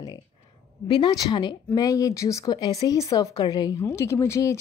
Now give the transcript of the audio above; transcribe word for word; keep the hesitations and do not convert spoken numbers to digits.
बिना छाने मैं ये जूस को ऐसे ही सर्व कर रही हूँ क्योंकि मुझे ये।